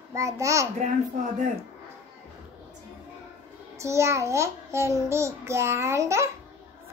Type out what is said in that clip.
Brother. Grandfather. GRAND grand.